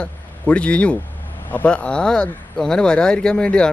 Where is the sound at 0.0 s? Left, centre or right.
Centre.